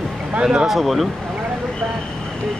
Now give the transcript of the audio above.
1500 बोलूँ?